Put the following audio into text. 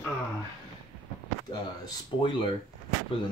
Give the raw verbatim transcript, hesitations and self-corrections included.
Uh, uh, spoiler for the